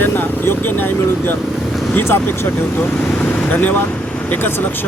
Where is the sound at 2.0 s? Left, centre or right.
Left.